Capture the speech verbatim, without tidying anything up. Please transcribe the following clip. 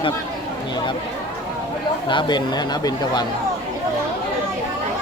ครับนี่ครับ น้าเบนนะน้าเบนจวัน